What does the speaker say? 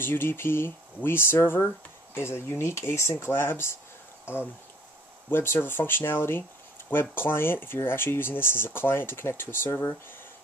UDP. WeServer is a unique Async Labs web server functionality. Web client, if you're actually using this as a client to connect to a server.